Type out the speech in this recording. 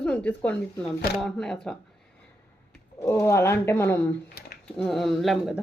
ఉంచేసుకోవాలనిపిస్తుంది, అంత బాగుంటున్నాయి అసలు. ఓ అలా అంటే మనం ఉండలేము కదా.